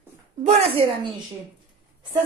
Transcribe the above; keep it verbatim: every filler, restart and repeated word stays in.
Buonasera amici.